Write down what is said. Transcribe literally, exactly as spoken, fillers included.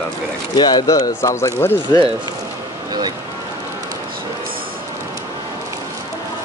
Sounds good, actually. Yeah, it does. I was like, what is this? They're like,